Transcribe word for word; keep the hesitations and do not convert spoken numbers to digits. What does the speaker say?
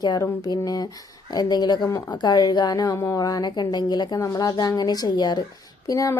പിന്നെ എന്തെങ്കിലുമൊക്കെ കഴുകാനോ മോറാനൊക്കെ ഉണ്ടെങ്കിലൊക്കെ നമ്മളത് അങ്ങനെ ചെയ്യാറ്. പിന്നെ.